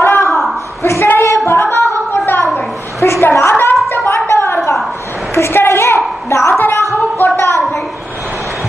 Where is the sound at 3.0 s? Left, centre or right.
Left.